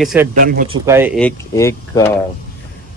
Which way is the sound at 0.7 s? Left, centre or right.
Centre.